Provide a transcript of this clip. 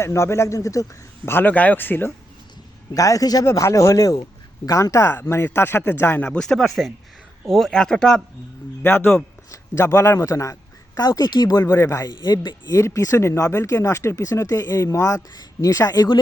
Nobel একজন কিন্তু ভালো গায়ক ছিল, গায়ক হিসাবে ভালো হলেও গানটা মানে তার সাথে যায় না, বুঝতে পারছেন? ও এতটা বেয়াদব যা বলার মতো না। কাউকে কি বলবো রে ভাই, এর পিছনে নোবেলকে নষ্টের পিছনেতে এই মদ নেশা এগুলো।